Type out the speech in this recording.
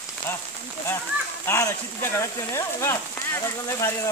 हा, हा, हा, रशी तुझ्या घरात ठेवले, हा. आता तुला लय भारी.